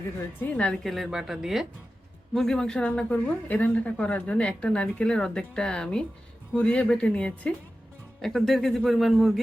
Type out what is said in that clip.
হয়েছি নারিকেলের বাটা দিয়ে মুরগি মাংস রান্না করব। এই রান্নাটা করার জন্য একটা নারিকেলের অর্ধেকটা আমি কুড়িয়ে বেটে নিয়েছি। একটা 1.5 কেজি পরিমাণ মুরগি।